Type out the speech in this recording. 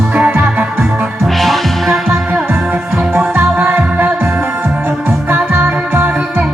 천년만년 살고 나왔더니 누가 나를 버리네.